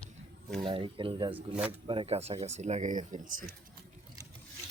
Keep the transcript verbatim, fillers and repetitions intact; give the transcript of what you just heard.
নারিকেল গাছগুলো একবারে কাছাকাছি লাগাইয়া ফেলছি।